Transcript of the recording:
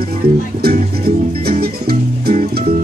(no speech)